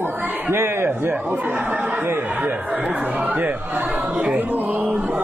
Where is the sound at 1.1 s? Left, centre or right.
Right.